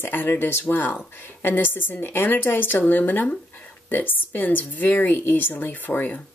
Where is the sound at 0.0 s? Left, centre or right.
Left.